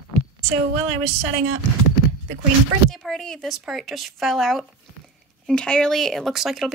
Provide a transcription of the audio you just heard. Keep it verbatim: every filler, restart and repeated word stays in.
So while I was setting up the Queen's birthday party, this part just fell out entirely. It looks like it'll be